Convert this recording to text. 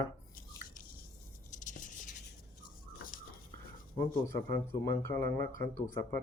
Hotu sabbaṃ sumaṅgalaṃ, rakkhantu sabba